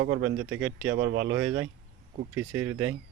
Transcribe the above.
করবেন যাতে ক্ষেতটি আবার ভালো হয়ে যায়, কুকরি ছেড়ে দেয়।